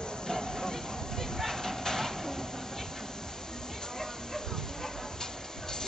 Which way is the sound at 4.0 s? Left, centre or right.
Centre.